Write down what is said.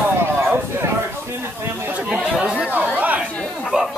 That's a good deal, isn't it?